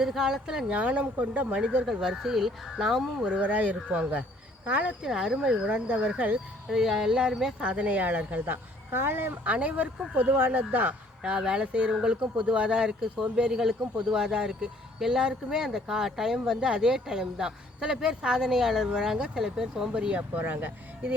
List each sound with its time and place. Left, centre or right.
0.0 s speech: centre
0.7 s speech: right
1.9 s speech: centre
3.2 s speech: right
5.0 s speech: centre
5.6 s speech: right
6.7 s speech: centre
7.6 s speech: right
8.9 s speech: right
9.4 s speech: right
10.2 s speech: right
11.2 s speech: centre
20.3 s speech: right